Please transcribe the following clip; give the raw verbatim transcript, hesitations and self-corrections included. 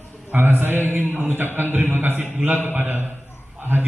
Uh, saya ingin mengucapkan terima kasih pula kepada Pak Haji.